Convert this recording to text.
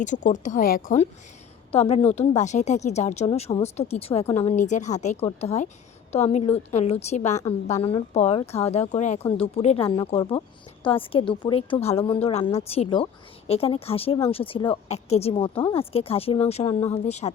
কিছু করতে হয় এখন। তো আমরা নতুন বাসায় থাকি, যার জন্য সমস্ত কিছু এখন আমার নিজের হাতেই করতে হয়। তো আমি লুচি বানানোর পর খাওয়া দাওয়া করে এখন দুপুরে রান্না করব। তো আজকে দুপুরে একটু ভালো মন্দ রান্না ছিল। এখানে খাসির মাংস ছিল 1 কেজি মতো। আজকে খাসির মাংস রান্না হবে, সাথে।